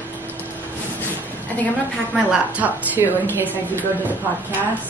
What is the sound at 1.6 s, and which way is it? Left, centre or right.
Speech, centre.